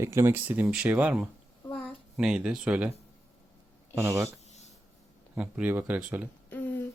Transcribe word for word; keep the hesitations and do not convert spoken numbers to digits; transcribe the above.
Eklemek istediğin bir şey var mı? Var. Neydi? Söyle. Bana bak. Heh, buraya bakarak söyle. Hmm.